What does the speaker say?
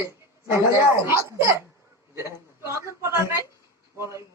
দেখা যায়। চন্দন পড়া নাই।